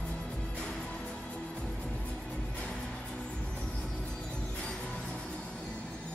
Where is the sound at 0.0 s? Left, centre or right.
Centre.